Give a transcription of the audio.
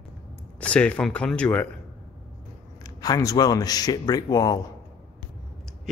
Safe on conduit. Hangs well on a shit brick wall.